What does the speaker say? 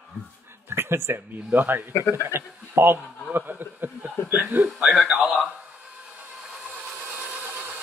突然間成面都係，嘣！睇佢搞啦。